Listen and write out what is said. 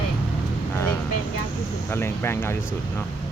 ละเลงแป้งยากที่สุด ละเลงแป้งยากที่สุดเนาะ